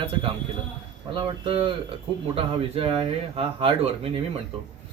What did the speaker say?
काम केलं. मला वाटतं खूप मोठा हा विजय आहे. हा हार्डवर्क मी नेहमी म्हणतो.